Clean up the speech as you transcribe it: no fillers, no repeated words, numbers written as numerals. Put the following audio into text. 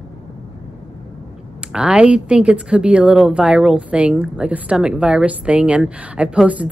I think it could be a little viral thing, like a stomach virus thing. And I've posted